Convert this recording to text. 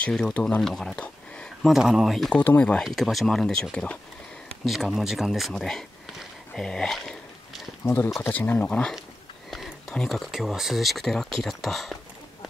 了となるのかなと。まだ行こうと思えば行く場所もあるんでしょうけど、時間も時間ですので、戻る形になるのかな。とにかく今日は涼しくてラッキーだった。